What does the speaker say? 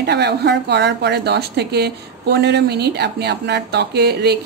এটা ব্যবহার করার পরে 10 থেকে 15 মিনিট আপনি আপনার ত্বকে রেখে